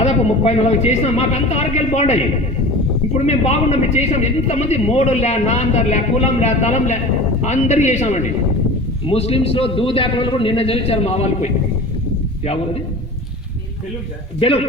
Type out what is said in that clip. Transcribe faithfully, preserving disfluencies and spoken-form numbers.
దాదాపు ముప్పై నలభై చేసినా మాకు అంత ఆరోగ్యాలు బాగుండాయి. ఇప్పుడు మేము బాగున్నాం, మేము చేసాం. ఎంతమంది మోడోలే, నాందర్లే, కులంలే, తలంలే, అందరూ చేసామండి. ముస్లిమ్స్లో దూదేకులు కూడా నిన్న చదివించారు మా వాళ్ళు పోయి. ఎవరిది? బెలూం.